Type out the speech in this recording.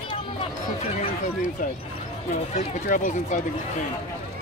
Put your hands on the inside. No, put your elbows inside the chain.